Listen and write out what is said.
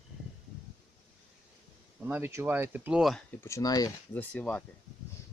Вона відчуває тепло і починає засівати.